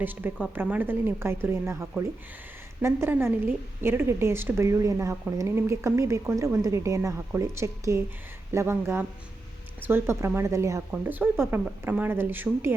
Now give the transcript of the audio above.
ಎಷ್ಟು ಬೇಕೋ ಆ ಪ್ರಮಾಣದಲ್ಲಿ ನೀವು ಕಾಯಿ ತುರಿಯನ್ನು ಹಾಕ್ಕೊಳ್ಳಿ. ನಂತರ ನಾನಿಲ್ಲಿ 2 ಗೆಡ್ಡೆಯಷ್ಟು ಬೆಳ್ಳುಳ್ಳಿಯನ್ನು ಹಾಕ್ಕೊಂಡಿದ್ದೀನಿ. ನಿಮಗೆ ಕಮ್ಮಿ ಬೇಕು ಅಂದರೆ 1 ಗೆಡ್ಡೆಯನ್ನು ಹಾಕ್ಕೊಳ್ಳಿ. ಚಕ್ಕೆ, ಲವಂಗ ಸ್ವಲ್ಪ ಪ್ರಮಾಣದಲ್ಲಿ ಹಾಕ್ಕೊಂಡು ಸ್ವಲ್ಪ ಪ್ರಮಾಣದಲ್ಲಿ ಶುಂಠಿ.